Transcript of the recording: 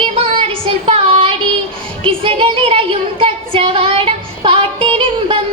മാരിശൽ പാടി കിസകൾ നിറയും കച്ചവടം പാട്ടിനിമ്പം.